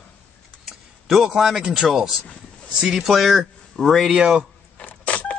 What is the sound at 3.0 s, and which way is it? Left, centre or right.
Speech, centre.